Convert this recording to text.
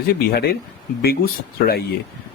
বিহারের বেগুসরাইয়ে।